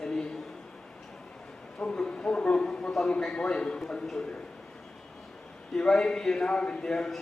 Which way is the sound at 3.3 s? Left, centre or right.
Centre.